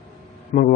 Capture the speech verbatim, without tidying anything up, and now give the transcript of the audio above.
मंगवा।